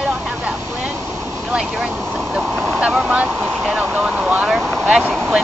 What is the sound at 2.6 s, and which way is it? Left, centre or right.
Vehicle, right.